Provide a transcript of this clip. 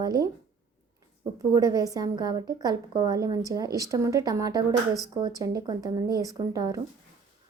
ఉప్పు కూడా వేసాం కాబట్టి కలుపుకోవాలి మంచిగా. ఇష్టం ఉంటే టమాటా కూడా వేసుకోవచ్చండి, కొంతమంది వేసుకుంటారు.